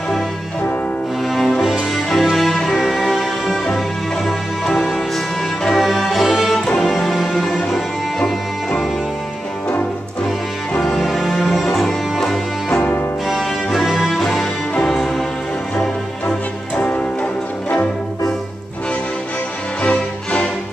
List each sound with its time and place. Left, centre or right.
1.2 s music: centre
11.0 s music: centre; by 17.8 s left
19.8 s music: left